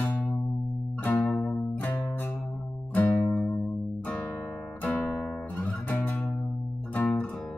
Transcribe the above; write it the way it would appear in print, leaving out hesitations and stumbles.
(no speech)